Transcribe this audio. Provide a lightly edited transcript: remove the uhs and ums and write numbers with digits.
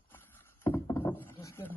Just give